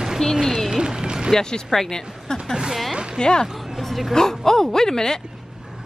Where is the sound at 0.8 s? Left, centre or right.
Right.